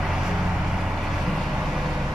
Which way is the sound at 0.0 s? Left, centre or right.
Centre.